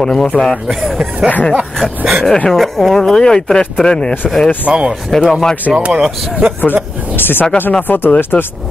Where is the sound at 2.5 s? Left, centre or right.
Centre.